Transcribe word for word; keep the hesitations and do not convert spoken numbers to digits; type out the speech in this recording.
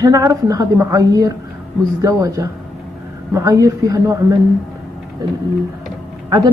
إحنا نعرف أن هذه معايير مزدوجة، معايير فيها نوع من عدم.